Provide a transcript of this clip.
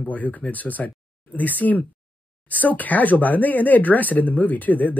Boy Who Committed Suicide. They seem so casual about it, and they address it in the movie too.